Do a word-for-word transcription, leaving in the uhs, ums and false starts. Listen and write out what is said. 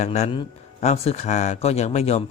อย่างนั้นอ้าวซื่อคาก็ยังไม่ยอม